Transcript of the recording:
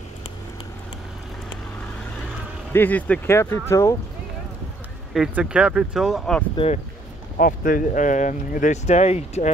This is the capital. It's the capital of the state.